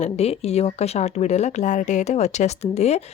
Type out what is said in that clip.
అండి. ఈ ఒక్క షార్ట్ వీడియోలో క్లారిటీ అయితే వచ్చేస్తుంది.